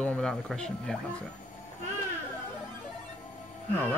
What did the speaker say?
The one without the question. Yeah, that's it. Oh,